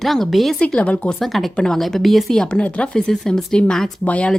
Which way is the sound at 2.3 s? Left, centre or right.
Centre.